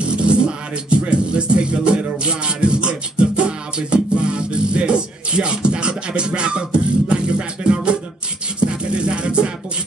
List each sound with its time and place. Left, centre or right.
0.0 s music: right